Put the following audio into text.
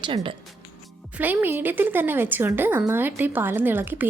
Flame മീഡിയത്തിൽ തന്നെ വെച്ചുകൊണ്ട് നന്നായിട്ട് ഈ പാലൊന്ന് ഇളക്കി.